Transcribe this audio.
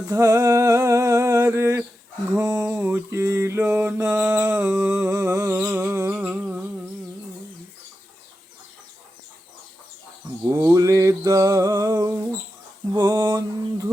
আধার ঘুচিল না। বলে দাও বন্ধু।